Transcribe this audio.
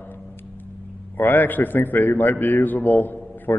Or I actually think they might be usable for